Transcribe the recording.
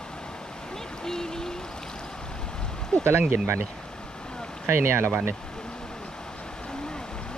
มิดอีหลี โอ้กำลังเย็นบานนี้ ใครเนี่ยละบานนี้ เย็นอยู่มันมา